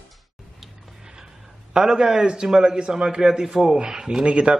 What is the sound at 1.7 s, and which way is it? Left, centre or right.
A man's voice, centre.